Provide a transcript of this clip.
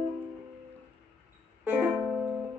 (no speech)